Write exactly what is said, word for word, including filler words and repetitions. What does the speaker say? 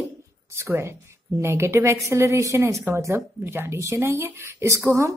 square. Negative acceleration है, इसका मतलब रिटार्डेशन है ये। इसको हम।